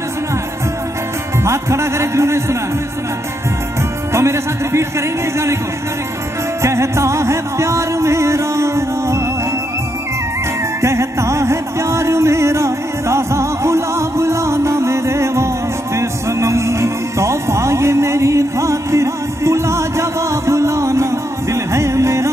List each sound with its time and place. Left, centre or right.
1.4 s music: right
4.1 s music: right
6.6 s music: right
10.8 s music: right